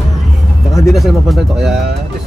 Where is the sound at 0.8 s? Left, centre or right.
Centre.